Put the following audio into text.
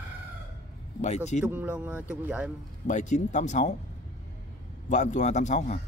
79 Chung luôn, chung vợ em. 7986. Vợ em tuổi 86 hả?